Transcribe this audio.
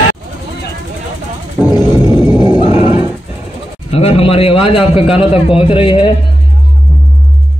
अगर हमारी आवाज आपके कानों तक पहुंच रही है।